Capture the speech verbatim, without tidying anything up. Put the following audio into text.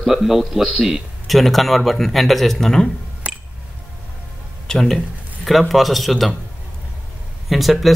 Button Alt plus C. చూడండి, convert button enter చేస్తున్నాను. చూడండి, ఇక్కడ ప్రాసెస్ చూద్దాం. Insert plus.